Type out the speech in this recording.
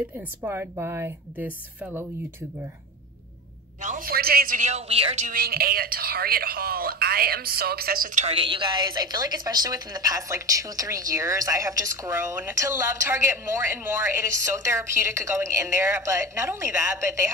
Inspired by this fellow YouTuber. For today's video, we are doing a Target haul. I am so obsessed with Target, you guys. I feel like especially within the past like 2-3 years, I have just grown to love Target more and more. It is so therapeutic going in there, but not only that, but they